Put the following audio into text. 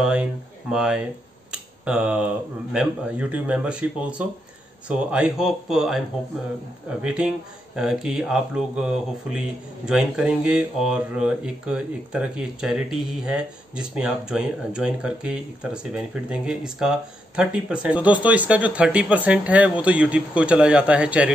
Join my YouTube membership also. So I hope I am waiting कि आप लोग hopefully join करेंगे और एक तरह की चैरिटी ही है जिसमें आप ज्वाइन करके एक तरह से बेनिफिट देंगे। इसका 30%, तो दोस्तों इसका जो 30% है वो तो यूट्यूब को चला जाता है चैरिटी।